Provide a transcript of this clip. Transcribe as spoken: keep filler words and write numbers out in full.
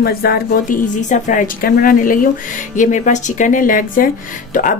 मज़ेदार, बहुत ही इजी सा फ्राइड चिकन बनाने लगी हूँ। ये मेरे पास चिकन है, लेग्स है। तो अब।